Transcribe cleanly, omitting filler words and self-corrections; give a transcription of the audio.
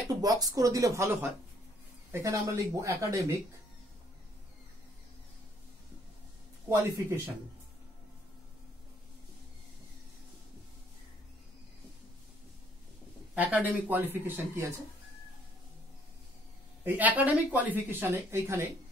একটু বক্স করে দিলে ভালো হয়। এখানে আমরা লিখবো academic qualification. Academic qualification কি আছে? এই একাডেমিক কোয়ালিফিকেশনে এইখানে।